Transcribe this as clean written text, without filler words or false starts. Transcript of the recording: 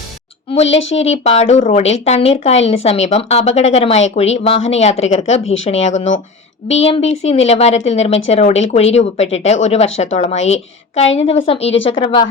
മുല്ലശ്ശേരി പാടൂർ റോഡിൽ തണ്ണീർക്കായലിന് സമീപം അപകടകരമായ കുഴി വാഹനയാത്രികർക്ക് ഭീഷണിയാകുന്നു. BMBC നിലവാരത്തിൽ നിർമ്മിച്ച റോഡിൽ കുഴി രൂപപ്പെട്ടിട്ട് ഒരു വർഷത്തോളമായി. കഴിഞ്ഞ ദിവസം ഇരുചക്രവാഹന